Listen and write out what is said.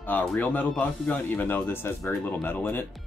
real metal Bakugan, even though this has very little metal in it.